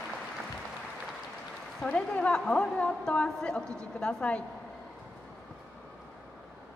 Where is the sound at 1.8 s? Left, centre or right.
Centre.